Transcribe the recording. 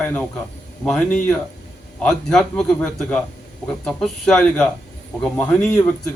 ఆయన ఒక మహనీయ ఆధ్యాత్మికవేత్తగా, ఒక తపశ్శాలిగా, ఒక మహనీయ వ్యక్తిగా.